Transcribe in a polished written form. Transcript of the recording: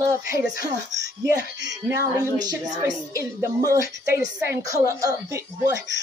Love haters, huh? Yeah. Now leave them chickens faces in the mud. They the same color of it, what?